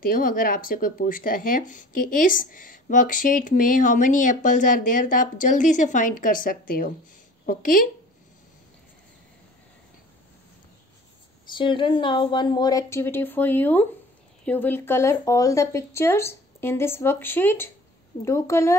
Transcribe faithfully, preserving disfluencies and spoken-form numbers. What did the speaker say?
हो। अगर आपसे कोई पूछता है कि इस वर्कशीट में how many apples are there, तो आप जल्दी से फाइंड कर सकते हो। Okay children, now one more activity for you. You will color all the pictures in this worksheet. Do color.